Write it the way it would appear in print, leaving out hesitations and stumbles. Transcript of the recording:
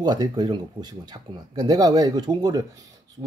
될 거 이런 거 보시면 자꾸만. 그러니까 내가 왜 이거 좋은 거를.